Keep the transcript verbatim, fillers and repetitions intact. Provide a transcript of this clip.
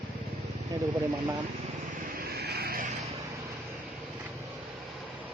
ให้ดูปริมาณน้ำ